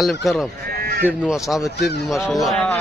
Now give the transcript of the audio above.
معلم كرم تبن وأصحاب التبن ما شاء الله.